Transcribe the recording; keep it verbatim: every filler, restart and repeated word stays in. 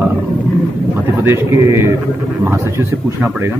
मध्य प्रदेश के महासचिव से पूछना पड़ेगा।